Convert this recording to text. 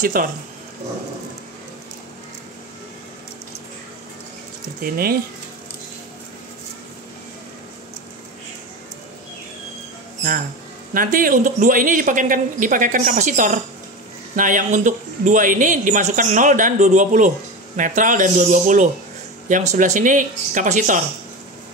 Kapasitor. Seperti ini. Nah, nanti untuk dua ini dipakaikan kapasitor. Nah, yang untuk dua ini dimasukkan 0 dan 220, netral dan 220. Yang sebelah sini kapasitor.